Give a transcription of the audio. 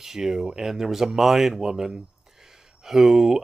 And there was a Mayan woman who